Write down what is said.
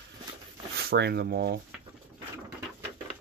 Frame them all.